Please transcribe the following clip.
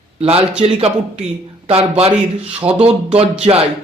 লাল চেলি কাপড়টি তার বাড়ির সদর দরজায়।